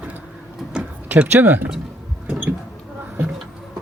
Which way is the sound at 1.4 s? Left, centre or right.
Right.